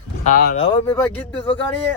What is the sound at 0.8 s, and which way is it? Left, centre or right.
Speech, centre.